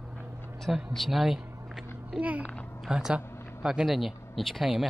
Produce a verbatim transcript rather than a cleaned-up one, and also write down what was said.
走，你去哪里？啊，走，爸跟着你，你去看有没有。